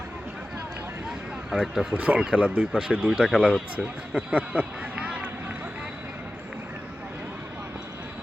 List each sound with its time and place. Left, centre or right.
1.5 s speech: centre
1.9 s speech: centre